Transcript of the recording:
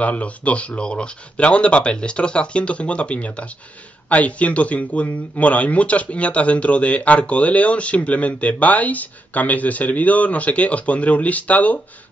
Dan los dos logros. Dragón de papel, destroza 150 piñatas. Hay 150, bueno, hay muchas piñatas dentro de Arco de León. Simplemente vais, cambiáis de servidor, no sé qué, os pondré un listado.